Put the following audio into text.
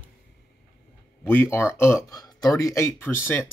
We are up 38%